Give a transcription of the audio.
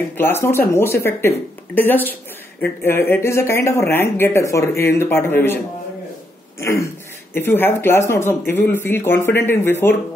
Class notes are most effective. It is just it is a kind of a rank getter for in the part of revision. If you have class notes, if you will feel confident in before